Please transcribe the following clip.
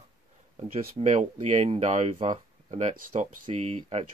and just melt the end over, and that stops the actual